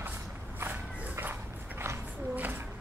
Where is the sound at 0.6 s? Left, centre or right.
Right.